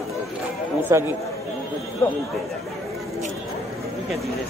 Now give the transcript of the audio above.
Usagi.